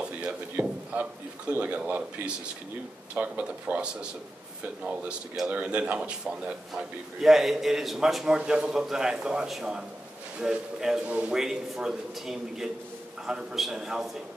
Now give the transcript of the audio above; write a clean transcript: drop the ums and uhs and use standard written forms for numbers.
Yet, but you've clearly got a lot of pieces. Can you talk about the process of fitting all this together and then how much fun that might be for you? Yeah, it is much more difficult than I thought, Sean, that as we're waiting for the team to get 100% healthy.